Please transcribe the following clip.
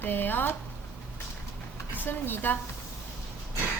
되었습니다.